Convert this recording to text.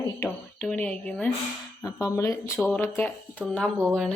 കേട്ടോ, 8 മണി ആയിക്കുന്നത്. അപ്പോൾ നമ്മൾ ചോറൊക്കെ തിന്നാൻ പോവുകയാണ്.